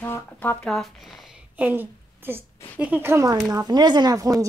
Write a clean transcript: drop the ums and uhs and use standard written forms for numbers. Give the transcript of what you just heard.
popped off, and just you can come on and off, and it doesn't have horns.